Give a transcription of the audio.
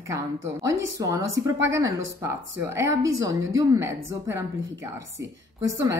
Canto. Ogni suono si propaga nello spazio e ha bisogno di un mezzo per amplificarsi. Questo mezzo